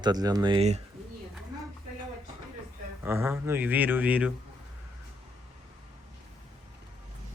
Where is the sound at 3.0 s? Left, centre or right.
Centre.